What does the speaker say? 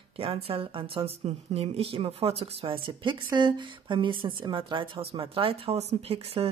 Die Anzahl. Ansonsten nehme ich immer vorzugsweise Pixel. Bei mir sind es immer 3000 mal 3000 Pixel.